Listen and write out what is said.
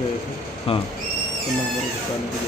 गए थे। हाँ। तो हमारे।